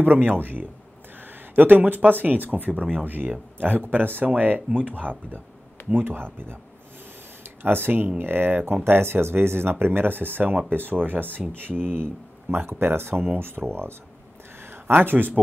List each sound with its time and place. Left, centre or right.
0.0 s speech: right
4.6 s speech: right
4.9 s speech: right
5.9 s speech: right
7.6 s speech: right
8.8 s speech: right
11.9 s speech: right
13.4 s speech: right
14.6 s a sound: right
15.0 s speech: right